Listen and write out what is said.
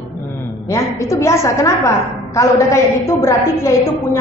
Ya, itu biasa. Kenapa? Kalau udah kayak gitu berarti kiai itu punya